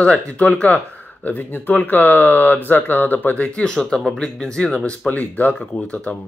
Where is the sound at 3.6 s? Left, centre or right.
Centre.